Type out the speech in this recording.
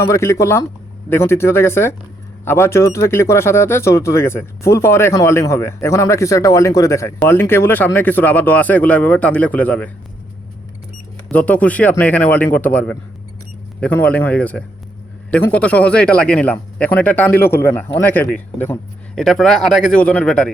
নম্বরে ক্লিক করলাম, দেখুন তৃতীয়তে গেছে। আবার চতুর্থতে ক্লিক করার সাথে সাথে চতুর্থতে গেছে। ফুল পাওয়ারে এখন ওয়েল্ডিং হবে। এখন আমরা কিছু একটা ওয়েল্ডিং করে দেখাই। ওয়েল্ডিং কেবলের সামনে কিছু রাবার দেওয়া আছে, এগুলো এভাবে টান দিলে খুলে যাবে। যত খুশি আপনি এখানে ওয়েল্ডিং করতে পারবেন। দেখুন ওয়েল্ডিং হয়ে গেছে। দেখুন কত সহজে এটা লাগিয়ে নিলাম। এখন এটা টান দিলেও খুলবে না, অনেক হেভি। দেখুন এটা প্রায় আধা কেজি ওজনের ব্যাটারি।